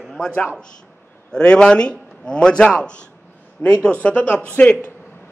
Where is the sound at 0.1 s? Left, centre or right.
Centre.